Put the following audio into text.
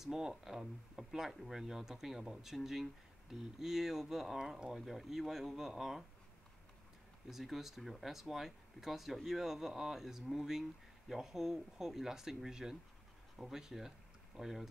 More applied when you're talking about changing the EA over R or your EY over R is equals to your SY, because your EY over R is moving your whole elastic region over here, or your